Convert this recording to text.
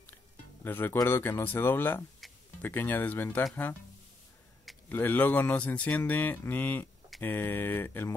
Les recuerdo que no se dobla, pequeña desventaja. El logo no se enciende ni el